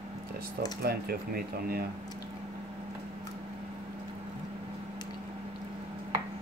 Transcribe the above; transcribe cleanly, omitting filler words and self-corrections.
There's still plenty of meat on here.